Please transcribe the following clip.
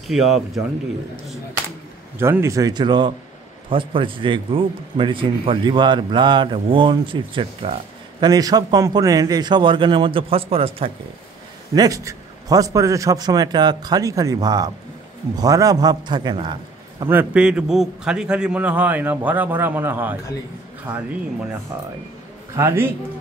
History of jaundice, jaundice হয়েছিল। Phosphorus is a group medicine for liver, blood, bones etcetera. কারণ এইসব component, এইসব অর্গানের মধ্যে ফসফরাস থাকে। নেক্সট, ফসফরাসের সবসময় একটা খালি খালি ভাব, ভরা ভাব থাকে না। আপনার পেট বুক খালি খালি মনে হয় না ভরা ভরা মনে হয়? খালি। খালি মনে হয়, খালি।